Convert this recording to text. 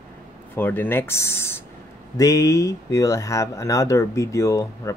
For the next day, we will have another video.